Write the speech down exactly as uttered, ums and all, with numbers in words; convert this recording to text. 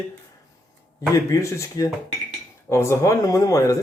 Є більшечки, а в загальному немає.